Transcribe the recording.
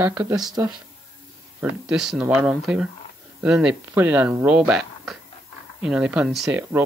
Pack of this stuff for this and the watermelon flavor. But then they put it on rollback. You know, they put on sale,